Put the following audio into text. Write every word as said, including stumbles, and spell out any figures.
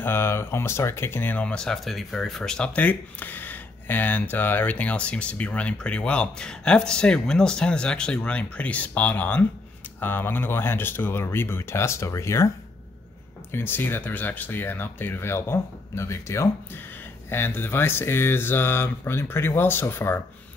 Uh, almost started kicking in almost after the very first update, and uh, everything else seems to be running pretty well. I have to say Windows ten is actually running pretty spot on. Um, I'm gonna go ahead and just do a little reboot test over here. You can see that there's actually an update available, no big deal. And the device is uh, running pretty well so far.